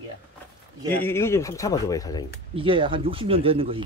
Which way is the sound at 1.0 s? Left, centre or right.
Centre.